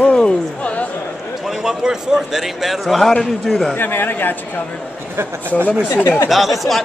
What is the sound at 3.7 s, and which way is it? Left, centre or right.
Speech, left.